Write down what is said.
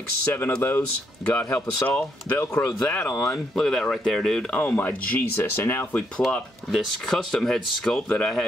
Seven of those. God help us all. Velcro that on. Look at that right there, dude. Oh my Jesus. And now if we plop this custom head sculpt that I had